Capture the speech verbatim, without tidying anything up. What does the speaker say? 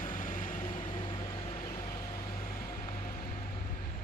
(no speech)